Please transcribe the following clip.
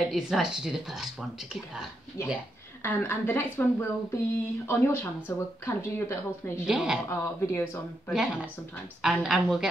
It's nice to do the first one together. Yeah. And the next one will be on your channel, so we'll kind of do a bit of alternation of our videos on both channels sometimes. And we'll get